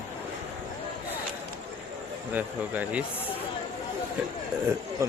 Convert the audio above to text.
দেখো গাইস।